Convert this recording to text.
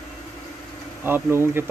आप लोगों के।